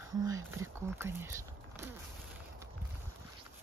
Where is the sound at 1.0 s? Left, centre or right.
Centre.